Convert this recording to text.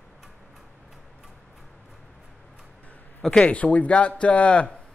Okay, so we've got